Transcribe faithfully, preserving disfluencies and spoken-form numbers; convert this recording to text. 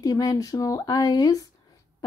Dimensional Eyes.